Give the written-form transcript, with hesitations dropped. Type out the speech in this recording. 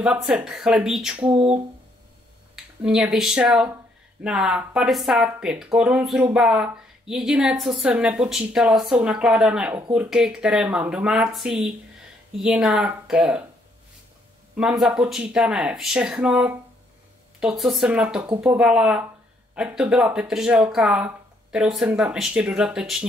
20 chlebíčků mě vyšel na 55 korun zhruba. Jediné, co jsem nepočítala, jsou nakládané okurky, které mám domácí. Jinak mám započítané všechno, to, co jsem na to kupovala, ať to byla petrželka, kterou jsem tam ještě dodatečně.